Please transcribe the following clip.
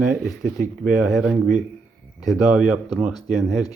Estetik veya herhangi bir tedavi yaptırmak isteyen herkes.